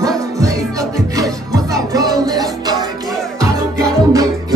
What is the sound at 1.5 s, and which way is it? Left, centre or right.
Music, centre.